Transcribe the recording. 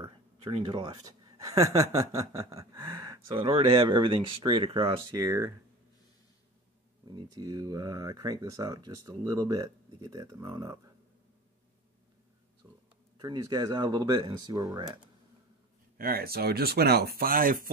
Turning to the left. So in order to have everything straight across here, we need to crank this out just a little bit to get that to mount up. So turn these guys out a little bit and see where we're at. All right, so I just went out 5